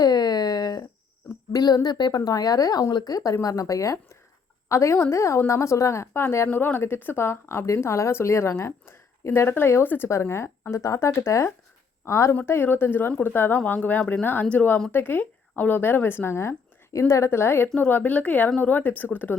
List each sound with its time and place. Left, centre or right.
0.0 s a sound: left
1.5 s a woman's voice: left
3.4 s a woman's voice: left
4.7 s a woman's voice: left
9.8 s speech: left
10.1 s a woman's voice: left
12.5 s a woman's voice: left